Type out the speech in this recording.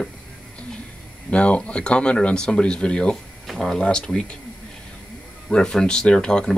Now, I commented on somebody's video last week, reference they were talking about.